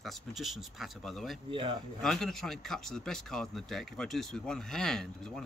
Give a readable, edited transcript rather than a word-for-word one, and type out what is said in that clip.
That's magician's patter, by the way. Yeah. Now I'm going to try and cut to the best card in the deck. If I do this with one hand,